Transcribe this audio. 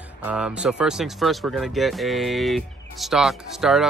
So first things first, we're gonna get a stock startup.